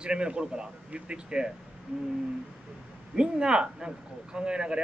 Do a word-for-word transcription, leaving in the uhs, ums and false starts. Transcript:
いちねんめの頃から言ってきて、うん、みんななんかこう考えながら。